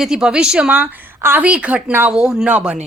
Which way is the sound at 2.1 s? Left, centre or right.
Centre.